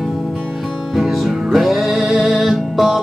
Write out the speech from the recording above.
Is a red bottle.